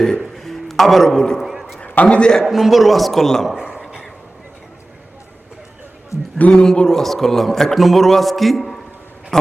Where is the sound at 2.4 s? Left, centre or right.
Centre.